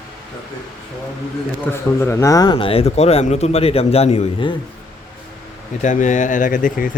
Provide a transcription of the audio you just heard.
যাতে সবাই বুঝে। এত সুন্দর। না না, এই তো করো, আমি নতুন বাড়ি, এটা আমি জানি ওই, হ্যাঁ, এটা আমি এর আগে দেখে গেছি।